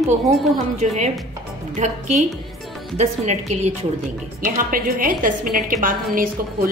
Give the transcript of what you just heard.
पोहों को हम जो है ढक के 10 मिनट के लिए छोड़ देंगे। यहाँ पे जो है 10 मिनट के बाद हमने इसको खोल।